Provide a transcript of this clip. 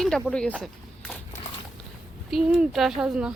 তিনটা পড়ে গেছে, তিনটা সাজনা।